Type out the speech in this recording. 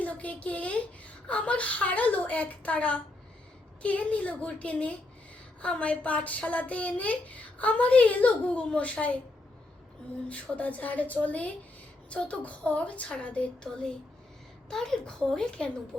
কে কেড়ে আমার হারালো এক তারা, কে নিল গো টেনে আমায় পাঠশালাতে এনে আমারে এলো গুরু মশাই। মন সদা যার চলে যত ঘর ছাড়াদের তলে, তারে ঘরে কেন?